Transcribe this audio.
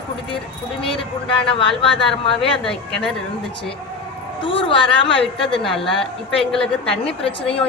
குடிநீருக்கு உண்டான வாழ்வாதாரமாகவே அந்த கிணறு இருந்துச்சு. தூர் வராமல் விட்டதுனால இப்போ எங்களுக்கு தண்ணி பிரச்சனையும்.